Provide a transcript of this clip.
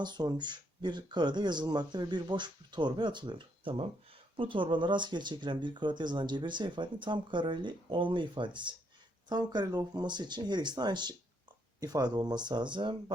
Sonuç bir kağıda yazılmakta ve bir boş torbaya atılıyor. Tamam. Bu torbanın rastgele çekilen bir kağıta yazılan cebirsel ifadenin tam kareli olma ifadesi. Tam kareli olması için her ikisinin aynı ifade olması lazım.